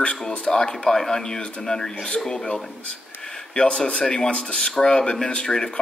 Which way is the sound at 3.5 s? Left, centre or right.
Left.